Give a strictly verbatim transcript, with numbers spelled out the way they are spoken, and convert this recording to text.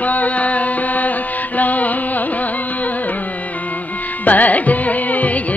ಭಜೆ.